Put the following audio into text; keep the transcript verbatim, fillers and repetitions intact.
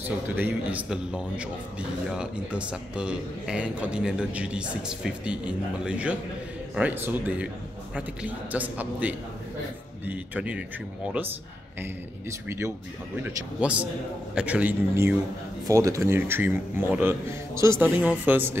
So today is the launch of the uh, Interceptor and Continental G T six fifty in Malaysia. Alright, so they practically just update the twenty twenty-three models, and in this video we are going to check what's actually new for the twenty twenty-three model. So starting off first.